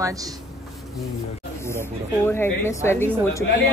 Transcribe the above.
आज। पूरा फोरहेड में स्वेलिंग हो चुकी है।